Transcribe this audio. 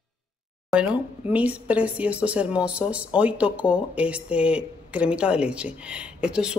Bueno, mis preciosos hermosos, hoy tocó cremita de leche. Esto es